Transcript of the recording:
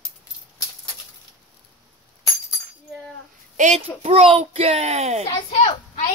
Yeah. It's broken! Says who? I